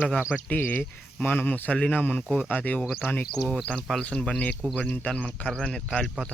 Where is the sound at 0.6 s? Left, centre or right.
Left.